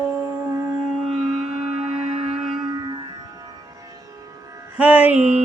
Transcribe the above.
Hari.